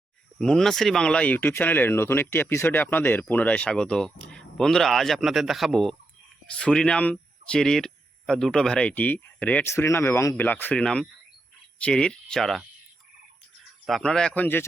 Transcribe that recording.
মুন্নাশ্রী Bangla YouTube চ্যানেলের নতুন একটি এপিসোডে আপনাদের পুনরায় স্বাগত। বন্ধুরা, আজ আপনাদের দেখাবো সুরিনাম চেরির দুটো ভ্যারাইটি, রেড সুরিনাম এবং ব্ল্যাক সুরিনাম চেরির চারা। তো আপনারা এখন যে